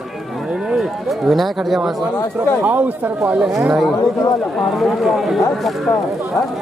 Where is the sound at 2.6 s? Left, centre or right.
Right.